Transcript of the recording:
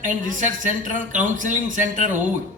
And research centre, counselling centre હોવું.